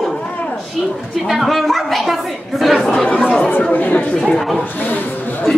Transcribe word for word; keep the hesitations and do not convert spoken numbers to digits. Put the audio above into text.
She did that on purpose.